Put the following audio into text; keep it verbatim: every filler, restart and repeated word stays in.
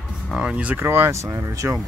А, не закрывается, наверное, чем?